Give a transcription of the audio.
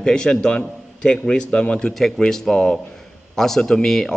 Patient don't take risk, don't want to take risk for osteotomy.